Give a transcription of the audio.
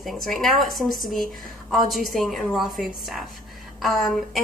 Things. Right now it seems to be all juicing and raw food stuff.